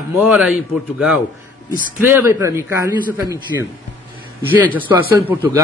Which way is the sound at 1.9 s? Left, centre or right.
Centre.